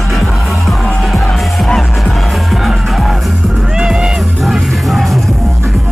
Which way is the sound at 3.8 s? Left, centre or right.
Centre.